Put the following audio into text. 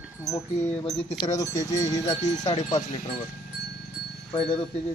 मोठी म्हणजे तिसऱ्या धुक्याची ही जाती 5.5 लिटरवर, पहिल्या धुक्याची.